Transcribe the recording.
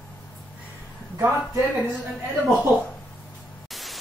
God damn it, this is unedible.